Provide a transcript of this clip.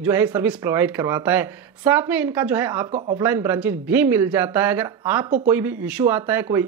जो है service provide करवाता है। साथ में इनका जो है आपको ऑफलाइन ब्रांचेज भी मिल जाता है। अगर आपको कोई भी इशू आता है, कोई